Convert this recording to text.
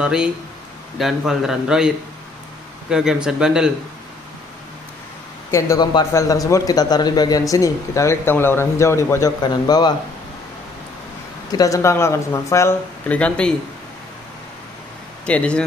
Dan folder Android ke Gameset Bundle. Oke, untuk keempat file tersebut kita taruh di bagian sini. Kita klik tombol warna hijau di pojok kanan bawah. Kita centang lakukan semua file, klik ganti. Oke, di sini.